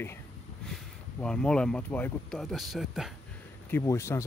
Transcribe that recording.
Vaan molemmat vaikuttaa tässä, että kipuissansa.